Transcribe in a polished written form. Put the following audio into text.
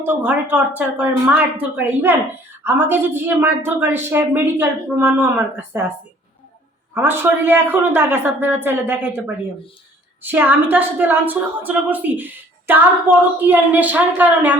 ঘরে টর্চার করে, মারধর করে। ইভেন আমাকে যদি সে মারধর করে, সে মেডিকেল প্রমাণও আমার কাছে আছে। আমার শরীরে এখনো দাগ আছে, আপনারা চাইলে দেখাইতে পারি আমি। আমি তার সাথে লাঞ্ছনা বঞ্চনা করছি, তার পরকীয়ার নেশার কারণে।